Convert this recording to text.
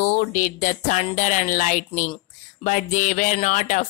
So did the thunder and lightning. But they were not